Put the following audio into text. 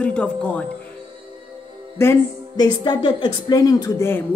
Of God. Then they started explaining to them.